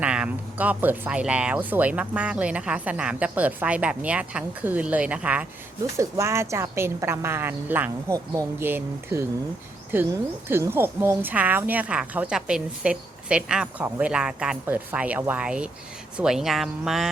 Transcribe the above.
นามก็เปิดไฟแล้วสวยมากๆเลยนะคะ สนามจะเปิดไฟแบบนี้ทั้งคืนเลยนะคะ รู้สึกว่าจะเป็นประมาณหลัง6โมงเย็นถึง6โมงเช้าเนี่ยค่ะเขาจะเป็น set up ของเวลาการเปิดไฟเอาไว้ สวยงามมา